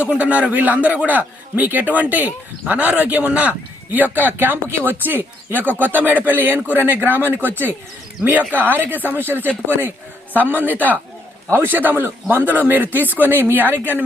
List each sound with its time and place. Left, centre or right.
0.2 s a man's voice: centre